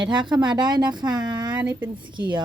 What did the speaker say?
ทักเข้ามาได้นะคะ นี่เป็นเขียว